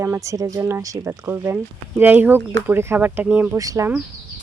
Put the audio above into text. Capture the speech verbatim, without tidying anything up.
আমার ছেলের জন্য আশীর্বাদ করবেন। যাই হোক, দুপুরে খাবারটা নিয়ে বসলাম।